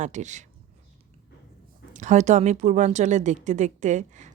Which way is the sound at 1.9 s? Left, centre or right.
Right.